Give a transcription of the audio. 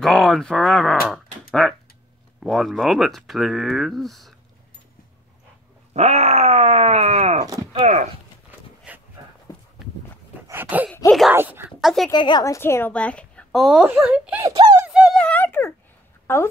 Gone forever. Hey, one moment, please. Ah! Hey guys, I think I got my channel back. Oh my, that was the hacker! I was